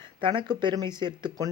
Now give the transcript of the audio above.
தனக்கு பெருமை சேர்த்து.